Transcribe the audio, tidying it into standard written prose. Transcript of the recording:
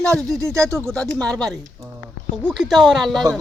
না যদি দিতে তো গোটা দি মার বাড়ি। হগু কিতা ওর আল্লাহ।